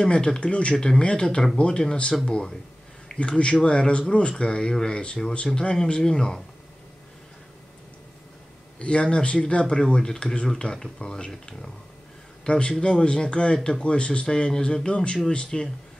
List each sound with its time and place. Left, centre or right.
0.0 s speech: left
0.7 s speech: centre
8.7 s a man's voice: left